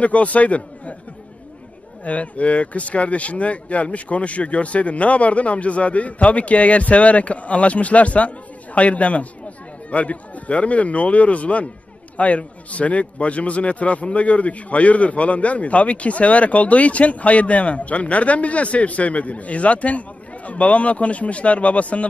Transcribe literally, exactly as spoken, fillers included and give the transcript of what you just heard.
Olsaydın. Evet. E, kız kardeşinle gelmiş konuşuyor, görseydin ne yapardın amcazadeyi? Tabii ki eğer severek anlaşmışlarsa hayır demem. Ver bir der miydin, ne oluyoruz ulan? Hayır. Seni bacımızın etrafında gördük. Hayırdır falan der miydin? Tabii ki severek olduğu için hayır demem. Canım nereden bileceksin sevip sevmediğini? E zaten babamla konuşmuşlar, babasını.